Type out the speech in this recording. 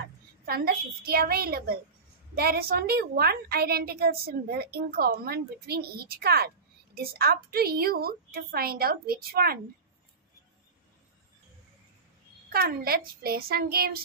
From the 50 available. There is only one identical symbol in common between each card. It is up to you to find out which one. Come, let's play some games.